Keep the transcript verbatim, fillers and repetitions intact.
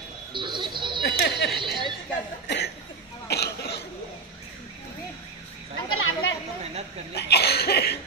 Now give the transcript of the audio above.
Uncle आपका। मेहनत करनी।